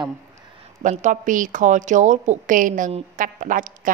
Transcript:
បន្ទាប់ពី call ចូលពួកគេនឹងកាត់ផ្តាច់។